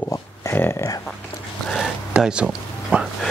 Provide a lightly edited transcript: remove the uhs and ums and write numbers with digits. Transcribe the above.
は、ダイソン。